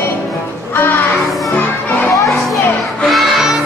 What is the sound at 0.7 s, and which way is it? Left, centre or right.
Music, left.